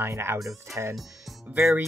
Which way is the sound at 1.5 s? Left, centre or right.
Right.